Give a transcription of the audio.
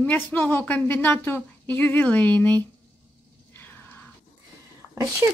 М'ясного комбінату «Ювілейний». А ще